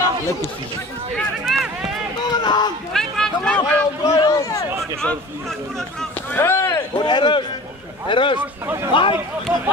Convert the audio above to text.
Lekker vies. Hey! En rust! En rust!